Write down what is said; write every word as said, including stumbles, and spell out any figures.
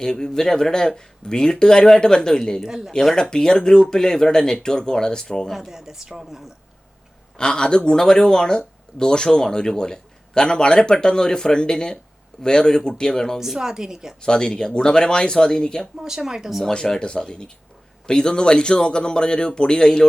ഇവരെ ഇവരുടെ വീട്ടുകാരുമായിട്ട് ബന്ധമില്ലേലും ഇവരുടെ പിയർ ഗ്രൂപ്പിൽ ഇവരുടെ നെറ്റ്വർക്ക് വളരെ സ്ട്രോങ് ആണ്. അതെ അതെ സ്ട്രോങ് ആണ്. ആ അത് ഗുണപരവുമാണ് ദോഷവുമാണ് ഒരുപോലെ. കാരണം വളരെ പെട്ടെന്ന് ഒരു ഫ്രണ്ടിന് വേറൊരു കുട്ടിയെ വേണമെങ്കിൽ സ്വാധീനിക്കാം. സ്വാധീനിക്കാം, ഗുണപരമായി സ്വാധീനിക്കാം, മോശമായിട്ട് മോശമായിട്ട് സ്വാധീനിക്കാം. അപ്പം ഇതൊന്ന് വലിച്ചു നോക്കെന്നും പറഞ്ഞൊരു പൊടി കയ്യിലോട്ട്.